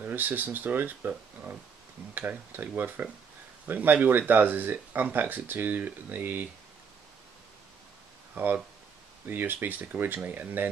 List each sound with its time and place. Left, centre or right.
0.0 s speech: right
2.1 s speech: right
8.4 s speech: right